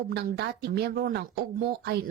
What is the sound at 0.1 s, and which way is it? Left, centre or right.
A woman's voice, right.